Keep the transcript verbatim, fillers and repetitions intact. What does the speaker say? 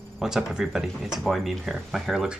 What's up, everybody? It's your boy Meme here. My hair looks